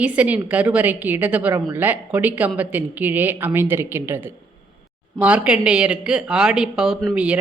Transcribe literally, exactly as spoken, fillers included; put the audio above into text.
ஈசனின் கருவறைக்கு இடதுபுறம் உள்ள கொடிக்கம்பத்தின் கீழே அமைந்திருக்கின்றது. மார்க்கண்டேயருக்கு ஆடி பௌர்ணமி.